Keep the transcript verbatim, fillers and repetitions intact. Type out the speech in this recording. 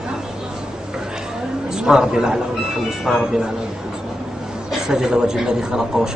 سبحان ربي الأعلى وبحمده، سبحان ربي الأعلى وبحمده. سجد وجه الذي خلق.